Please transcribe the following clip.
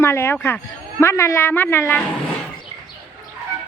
มาแล้วค่ะ มัดนันลามัดนันลา